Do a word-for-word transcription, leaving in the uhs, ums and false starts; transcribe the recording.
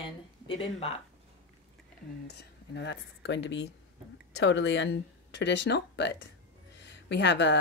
And bibimbap. And I know that's going to be totally untraditional, but we have a